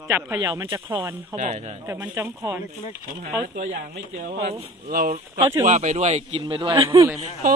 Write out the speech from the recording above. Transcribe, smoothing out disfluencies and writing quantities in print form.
จับเขย่ามันจะคลอนเขาบอก ใช่ แต่มันจ้องคลอน ผมหาตัวอย่างไม่เจอว่าเรา เขาถึง ว่าไปด้วยกินไปด้วยมันก็เลยไม่ทัน เขา